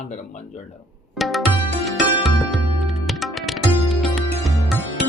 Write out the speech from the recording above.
நிறம் மஞ்சள் நிறம்.